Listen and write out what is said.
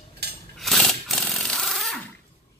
(no speech)